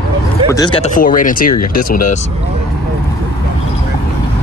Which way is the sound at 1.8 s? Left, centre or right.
Left.